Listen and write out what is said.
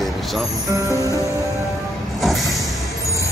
Or something.